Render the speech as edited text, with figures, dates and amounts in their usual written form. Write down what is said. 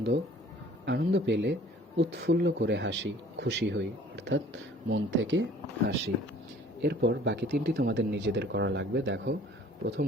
আনন্দ পেলে উৎফুল্ল করে হাসি, খুশি হই, অর্থাৎ মন থেকে হাসি। এরপর বাকি তিনটি তোমাদের নিজেদের করা লাগবে। দেখো, প্রথম।